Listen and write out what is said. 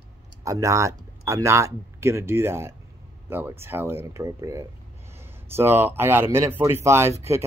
I'm not gonna do that. That looks hella inappropriate. So I got a minute 45 cooking.